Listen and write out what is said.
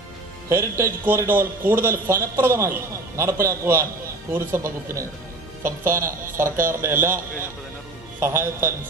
Heritage corridor കൂടുതൽ ഫലപ്രദമായി നടപ്പിലാക്കുവാൻ tourism വകുപ്പിന് സംസ്ഥാന സർക്കാരിന്റെ എല്ലാ സഹായത്താലും.